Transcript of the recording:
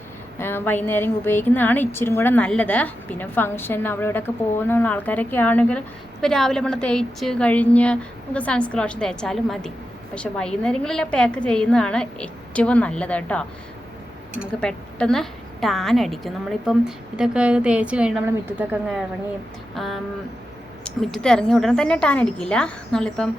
വൈകുന്നേരം ഉപയോഗിക്കുന്നതാണ് ഇച്ചിരി കൂടെ നല്ലത്. പിന്നെ ഫങ്ഷൻ അവിടെ ഇവിടെയൊക്കെ പോകുന്ന ആൾക്കാരൊക്കെ ആണെങ്കിൽ ഇപ്പോൾ രാവിലെ നമ്മൾ തേച്ച് കഴിഞ്ഞ് നമുക്ക് സൺസ്ക്രീൻ ലോഷൻ തേച്ചാലും മതി. പക്ഷേ വൈകുന്നേരങ്ങളിൽ പാക്ക് ചെയ്യുന്നതാണ് ഏറ്റവും നല്ലത് കേട്ടോ. നമുക്ക് പെട്ടെന്ന് ടാൻ അടിക്കും. നമ്മളിപ്പം ഇതൊക്കെ തേച്ച് കഴിഞ്ഞ് നമ്മൾ മുറ്റത്തൊക്കെ അങ്ങ് ഇറങ്ങി, മുറ്റത്ത് ഇറങ്ങി ഉടനെ തന്നെ ടാൻ അടിക്കില്ല. നമ്മളിപ്പം.